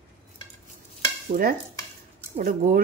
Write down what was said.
ପୁରା ଗୋଟେ ଗୋଲ।